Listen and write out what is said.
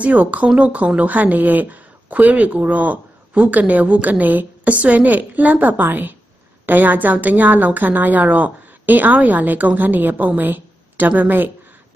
ကြီးကိုခုံလို့ခုံလို့ဟတ်နေတဲ့ခွေးတွေကိုတော့ဝုကနေဝုကနေအစွယ်နဲ့လှမ်းပတ်ပါတယ်။တရားကြောင့်တညလုံးခံရတော့အင်အားရလည်းကုန်ခန်းနေတဲ့ပုံပဲ။ဒါပေမဲ့